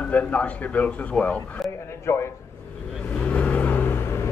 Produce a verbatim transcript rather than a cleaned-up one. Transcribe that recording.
They're nicely built as well. And enjoy it.